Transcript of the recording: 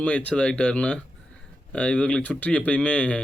எச்சதாகிட்டாருன்னா இவர்களை சுற்றி எப்பயுமே.